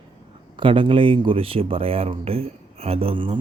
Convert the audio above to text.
കടങ്ങളെയും കുറിച്ച് പറയാറുണ്ട്. അതൊന്നും.